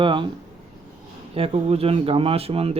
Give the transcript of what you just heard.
এবং একক ওজন গামা সমান।